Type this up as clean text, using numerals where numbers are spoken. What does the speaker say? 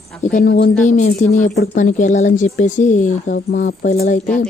ఇక నువ్వు వండి మేము తిని ఎప్పుడు పనికి వెళ్ళాలని చెప్పేసి ఇక మా పిల్లలు అయితే.